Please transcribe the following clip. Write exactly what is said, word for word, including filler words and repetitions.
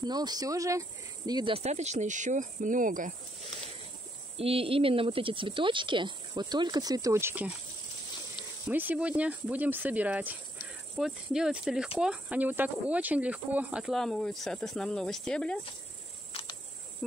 Но все же их достаточно еще много. И именно вот эти цветочки, вот только цветочки, мы сегодня будем собирать. Вот делать это легко, они вот так очень легко отламываются от основного стебля.